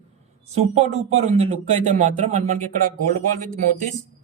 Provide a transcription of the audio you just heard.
Super duper ఉంది look అయితే మాత్రం. అండ్ మనకి ఇక్కడ gold ball with మోతీస్.